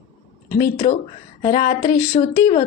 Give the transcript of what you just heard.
મિત્રો, રાત્રે સૂતી વખતે.